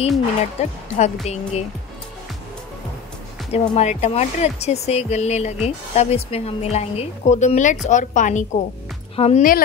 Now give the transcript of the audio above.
3 minute तक ढक देंगे। जब हमारे टमाटर अच्छे से गलने लगे तब इसमें हम मिलाएंगे कोदो मिलेट्स और पानी को। हमने।